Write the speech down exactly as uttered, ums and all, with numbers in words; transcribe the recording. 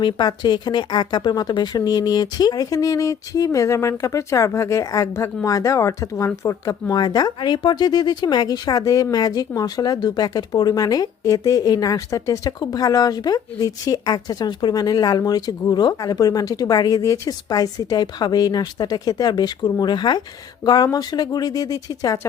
আমি পাত্রে এখানে এক কাপের মতো বেসন নিয়ে নিয়েছি। আর এখানে নিয়ে নিয়েছি মেজারমেন্ট কাপের চার ভাগের এক ভাগ ময়দা, অর্থাৎ one fourth cup ময়দা। আর এই পর্যায়ে দিয়ে দিচ্ছি ম্যাগি স্বাদে ম্যাজিক মশলা দু প্যাকেট পরিমাণে, এতে এই নাস্তার টেস্টটা খুব ভালো আসবে। দিয়ে দিচ্ছি এক চা চামচ পরিমাণে লাল মরিচ গুঁড়ো, কালো পরিমাণটা একটু বাড়িয়ে দিয়েছি, স্পাইসি টাইপ হবে এই নাস্তাটা খেতে আর বেশ কুড়মুড়ে হয়। গরম মশলা গুঁড়ি দিয়ে দিচ্ছি চা।